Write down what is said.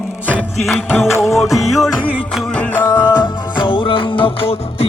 സിദ്ദീഖ് ഓടിയൊളിച്ചുള്ള സൗറന്ന പൊത്തി.